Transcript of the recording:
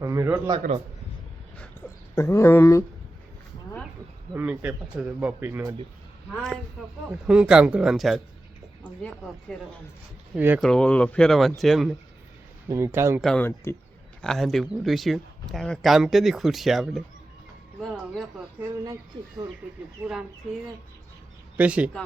Mummy રોટલા કરો. હે મમ્મી? હા. મમ્મી કઈ પાછો જવાબ આપી ન દે. હા, એમ તો કહો. શું કામ કરવાનું છે આજ? વેકરો ફેરવવાનો. વેકરો ઓલો ફેરવવાનું છે એમને. તમે કામ કામ હતી આ હાંધી પૂરું છું. હવે કામ કેદી ખૂટશે આપણે? બરાબર, વેકરો ફેરવી નાખી થોડુંક, એટલું પુરાણ થઈ જાય. પછી.